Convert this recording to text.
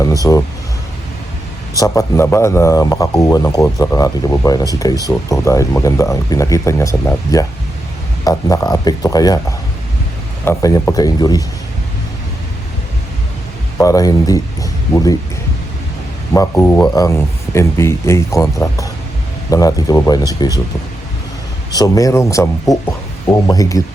So, sapat na ba na makakuha ng contract ang ating kababayan na si Kai Sotto dahil maganda ang pinakita niya sa Latvia at nakaapekto kaya ang kanyang pagka-injury para hindi muli makuha ang NBA contract ng ating kababayan na si Kai Sotto? So merong 10 o mahigit.